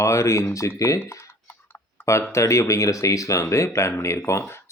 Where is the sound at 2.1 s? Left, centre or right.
Left.